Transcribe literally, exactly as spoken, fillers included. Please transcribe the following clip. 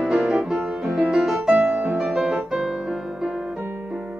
(no speech)